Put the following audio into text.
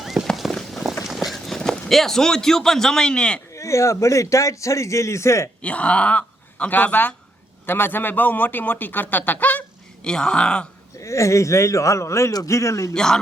એ શું થયું પણ જમાઈને? એ બડી ટાઈટ ચડી ગયેલી છે. એ હા, આમ તો કાબા, તમારા જમાઈ બહુ મોટી મોટી કરતા હતા કા? એ હા. એ લઈ લો, હાલો લઈ લો, ઘીરે લઈ લો. એ હાલો.